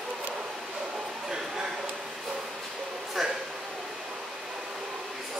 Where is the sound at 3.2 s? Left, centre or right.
Centre.